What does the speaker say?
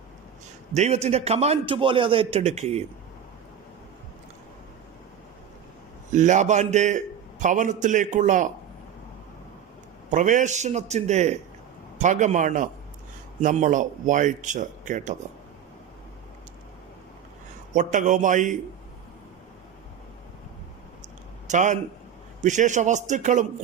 ദൈവത്തിന്റെ കമാൻഡ് പോലെ അത് ഏറ്റെടുക്കുകയും ലാബാന്റെ ഭവനത്തിലേക്കുള്ള പ്രവേശനത്തിന്റെ ഭാഗമാണ് നമ്മൾ വായിച്ച് കേട്ടത്. ഒട്ടകവുമായി താൻ വിശേഷ വസ്തുക്കളും.